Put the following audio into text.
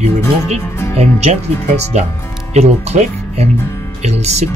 You removed it and gently press down. It'll click and it'll sit.